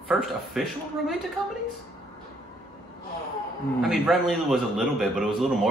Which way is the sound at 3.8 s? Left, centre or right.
Centre.